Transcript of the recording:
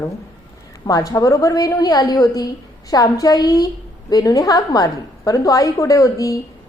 माझ्याबरोबर वेणूही आली होती. श्यामची आई, वेणूने हाक मारली, परंतु आई कुठे होती?